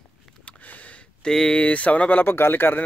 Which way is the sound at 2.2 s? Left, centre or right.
Left.